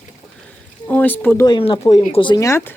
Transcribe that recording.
Ось подоїм, напоїм козенят.